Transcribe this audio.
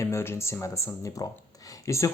Emergency Medicine Дніпро. І сьогодні